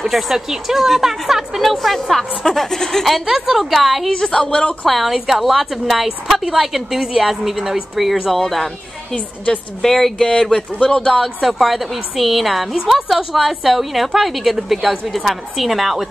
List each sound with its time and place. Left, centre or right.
0.0 s a woman's voice: centre
3.3 s a woman's voice: centre
4.1 s a woman's voice: centre
4.8 s a woman's voice: centre
8.3 s a woman's voice: centre
9.8 s a woman's voice: centre
11.1 s a woman's voice: centre